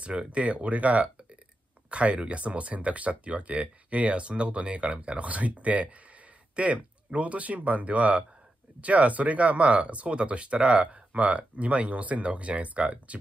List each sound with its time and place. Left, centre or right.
0.0 s speech: right